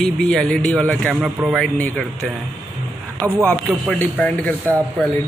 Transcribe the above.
भी LED वाला camera provide नहीं करते हैं। अब वो आपके ऊपर डिपेंड करता है आपको LED।